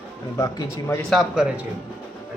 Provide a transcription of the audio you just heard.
आणि बाकीची माझी साफ करायची आहे.